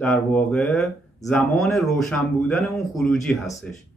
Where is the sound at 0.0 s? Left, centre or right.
Centre.